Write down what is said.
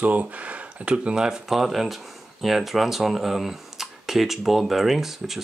So I took the knife apart and yeah, it runs on caged ball bearings, which is